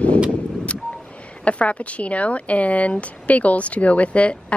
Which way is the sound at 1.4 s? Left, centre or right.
Left.